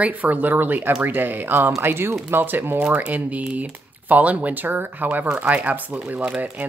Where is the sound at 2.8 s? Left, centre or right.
Right.